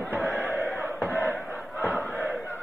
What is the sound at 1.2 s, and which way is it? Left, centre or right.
Crowd, right.